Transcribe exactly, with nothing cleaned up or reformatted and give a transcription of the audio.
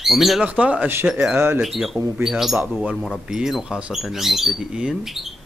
ومن الأخطاء الشائعة التي يقوم بها بعض المربين وخاصة المبتدئين.